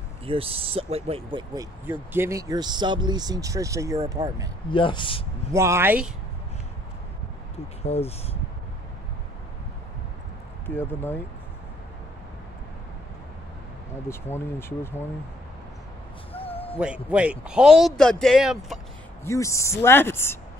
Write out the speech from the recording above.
You're so, wait, wait, wait, wait. You're subleasing Trisha your apartment. Yes. Why? Because the other night, I was horny and she was horny. Wait, wait. Hold the damn... You slept?